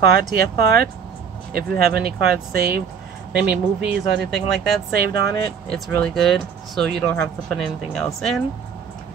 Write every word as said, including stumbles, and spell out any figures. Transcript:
Card, T F card. If you have any cards saved, maybe movies or anything like that saved on it, it's really good. So you don't have to put anything else in.